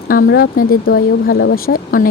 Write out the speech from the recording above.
আমরাও আপনাদের দোয়া ও ভালোবাসায় অনেক।